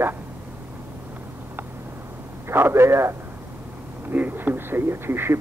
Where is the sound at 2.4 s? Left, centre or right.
Right.